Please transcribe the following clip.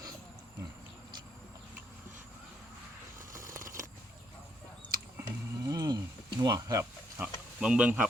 นัวครับ เบิ่งๆ ครับ